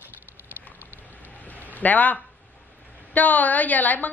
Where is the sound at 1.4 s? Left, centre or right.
Left.